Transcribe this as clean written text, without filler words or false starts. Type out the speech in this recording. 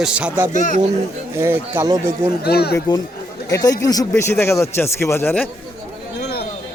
সাদা বেগুন, কালো বেগুন, গোল বেগুন, এটাই কিন্তু বেশি দেখা যাচ্ছে আজকে বাজারে।